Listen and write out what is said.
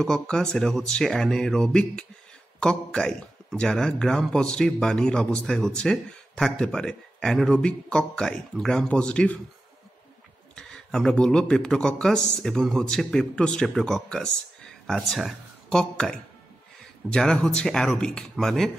Coccus, এটা হচ্ছে anaerobic কক্কাই, যারা গ্রাম পজিটিভ বা নীল অবস্থায় হচ্ছে থাকতে পারে। অ্যানারোবিক কক্কাই গ্রাম পজিটিভ আমরা বলবো পেপটোকক্কাস এবং হচ্ছে পেপটোস্ট্রেপ্টোকক্কাস। আচ্ছা, কক্কাই যারা হচ্ছে অ্যারোবিক মানে